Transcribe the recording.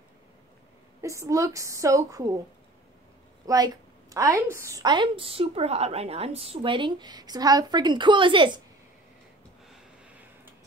This looks so cool. Like, I'm super hot right now. I'm sweating because of how freaking cool this is.